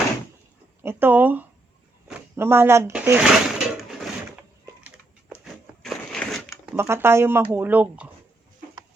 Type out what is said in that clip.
Ito, oh, lumalagtik. Baka tayo mahulog.